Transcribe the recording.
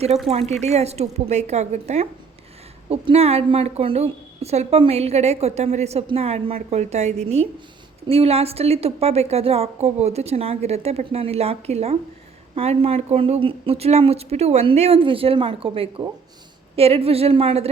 ಇರೋ ಕ್ವಾಂಟಿಟಿ ಅಷ್ಟು ಉಪ್ಪು ಬೇಕಾಗುತ್ತೆ. ಉಪ್ಪನ್ನ ಆ್ಯಡ್ ಮಾಡಿಕೊಂಡು ಸ್ವಲ್ಪ ಮೇಲ್ಗಡೆ ಕೊತ್ತಂಬರಿ ಸೊಪ್ಪನ್ನ ಆ್ಯಡ್ ಮಾಡ್ಕೊಳ್ತಾ ಇದ್ದೀನಿ. ನೀವು ಲಾಸ್ಟಲ್ಲಿ ತುಪ್ಪ ಬೇಕಾದರೂ ಹಾಕ್ಕೋಬೋದು, ಚೆನ್ನಾಗಿರುತ್ತೆ. ಬಟ್ ನಾನಿಲ್ಲಿ ಹಾಕಿಲ್ಲ. ಆ್ಯಡ್ ಮಾಡಿಕೊಂಡು ಮುಚ್ಚಳ ಮುಚ್ಚಿಬಿಟ್ಟು ಒಂದೇ ಒಂದು ವಿಷಲ್ ಮಾಡ್ಕೋಬೇಕು. ಎರಡು ವಿಷಲ್ ಮಾಡಿದ್ರೆ.